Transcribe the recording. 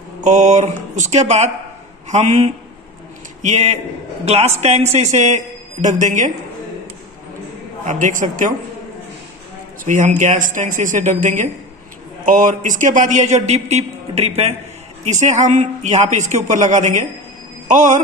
और उसके बाद हम ये ग्लास टैंक से इसे ढक देंगे, आप देख सकते हो। तो ये हम गैस टैंक से इसे ढक देंगे। और इसके बाद ये जो deep deep drip है इसे हम यहाँ पे इसके ऊपर लगा देंगे। और।